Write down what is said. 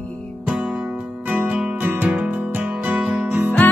If